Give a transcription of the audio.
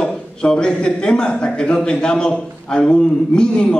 Sobre este tema hasta que no tengamos algún mínimo.